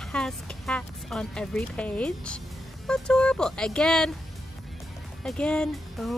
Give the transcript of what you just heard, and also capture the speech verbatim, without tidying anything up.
Has cats on every page. Adorable. Again. Again. Oh.